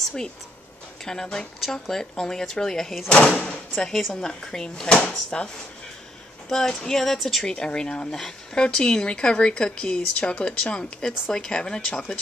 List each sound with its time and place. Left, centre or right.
1.2 s speech: centre
3.1 s speech: centre
3.7 s a woman's voice: centre
6.5 s a woman's voice: centre
7.4 s speech: centre